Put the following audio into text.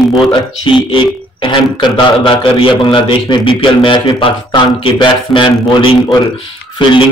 बहुत अच्छी एक अहम किरदार अदा कर रही है बांग्लादेश में। बीपीएल मैच में पाकिस्तान के बैट्समैन बॉलिंग और फील्डिंग।